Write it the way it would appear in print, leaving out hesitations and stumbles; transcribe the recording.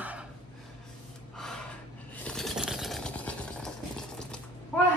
What?